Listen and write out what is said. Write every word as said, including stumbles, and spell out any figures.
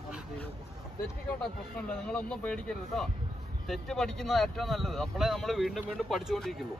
തെറ്റിക്കോട്ടെ, പ്രശ്നമില്ല, നിങ്ങളൊന്നും പേടിക്കരുത് കേട്ടോ. തെറ്റ് പഠിക്കുന്നത് ഏറ്റവും നല്ലത്. അപ്പോഴേ നമ്മൾ വീണ്ടും വീണ്ടും പഠിച്ചുകൊണ്ടിരിക്കുള്ളൂ.